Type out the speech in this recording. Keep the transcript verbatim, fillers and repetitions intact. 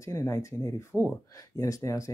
In nineteen eighty-four. You understand what I'm saying?